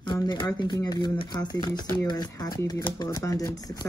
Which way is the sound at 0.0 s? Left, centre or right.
Centre.